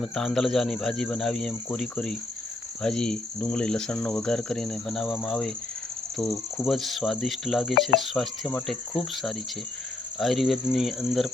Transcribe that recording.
તાંદળજાની ભાજી બનાવી એમ કોરી કોરી ભાજી ડુંગળી લસણનો વઘાર કરીને બનાવવામાં આવે તો ખૂબ જ સ્વાદિષ્ટ લાગે છે, સ્વાસ્થ્ય માટે ખૂબ સારી છે. આયુર્વેદની અંદર.